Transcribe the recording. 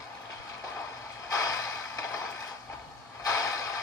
(no speech)